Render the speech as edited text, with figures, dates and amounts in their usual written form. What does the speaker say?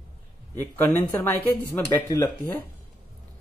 एक condenser mic है जिसमें बैटरी लगती है।